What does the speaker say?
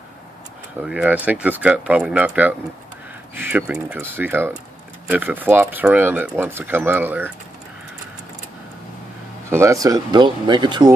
So yeah, I think this got probably knocked out in shipping, because see how if it flops around, it wants to come out of there. So that's it. Make a tool.